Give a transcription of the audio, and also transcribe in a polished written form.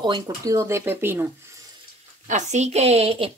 O encurtido de pepino. Así que